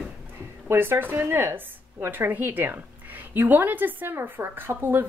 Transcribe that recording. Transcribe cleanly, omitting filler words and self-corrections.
When it starts doing this, you want to turn the heat down. You want it to simmer for a couple of